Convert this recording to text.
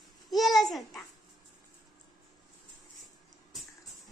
ये लो छोटा।